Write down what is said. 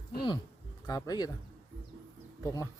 Kapay kita. Pokma.